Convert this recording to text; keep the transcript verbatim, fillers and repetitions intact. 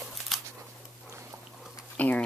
Aaron.